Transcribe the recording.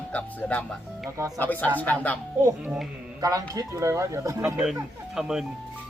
กับเสือดำอ่ะ แล้วก็ เราไปใส่ช้างดำ โอ้โหกำลังคิดอยู่เลยว่าเดี๋ยวต้อง ทะมึนทะมึน